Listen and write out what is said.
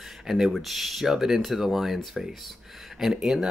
and they would shove it into the lion's face. And in that